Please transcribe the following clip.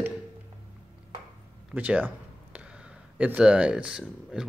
But yeah, it